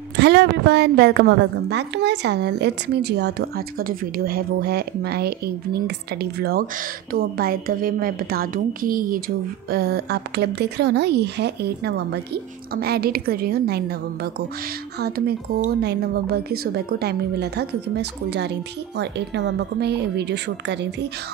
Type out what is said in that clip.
Hello everyone, welcome back to my channel. It's me Jiya. तो आज का जो वीडियो है वो है my evening study vlog. तो by the way मैं बता दूं कि ये जो आप क्लिप देख रहे हो ना, ये है 8 नवंबर की और मैं एडिट कर रही हूँ 9 नवंबर को। हाँ, तो मेरे को 9 नवंबर की सुबह को टाइम नहीं मिला था क्योंकि मैं स्कूल जा रही थी और 8 नवंबर को मैं ये वीडियो शूट कर रही थी।